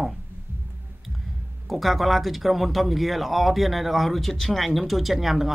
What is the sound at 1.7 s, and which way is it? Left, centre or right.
Speech, centre.